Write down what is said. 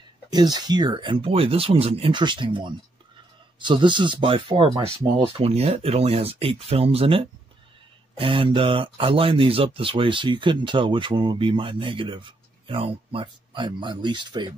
Is here, and boy, this one's an interesting one. So this is by far my smallest one yet. It only has 8 films in it. And I lined these up this way so you couldn't tell which one would be my negative, you know, my least favorite.